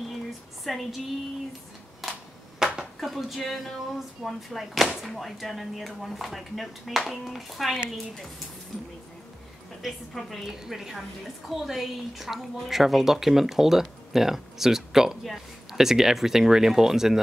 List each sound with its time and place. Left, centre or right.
0.7 s speech: centre
2.6 s a sound: centre
3.0 s speech: centre
9.8 s a woman's voice: centre